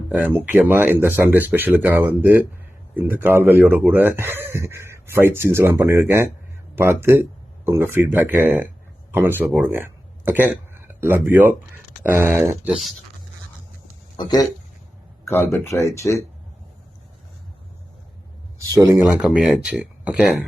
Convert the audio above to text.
முக்கியமாக இந்த சண்டே ஸ்பெஷலுக்காக வந்து இந்த கால் வலியோட கூட ஃபைட் சீன்ஸ் எல்லாம் பண்ணியிருக்கேன். பார்த்து உங்கள் ஃபீட்பேக்கை கமெண்ட்ஸில் போடுங்க. Okay, love you. Just okay, call better ஆயிடுச்சு, ஸ்வெல்லிங் எல்லாம் கம்மியாயிடுச்சு. ஓகே.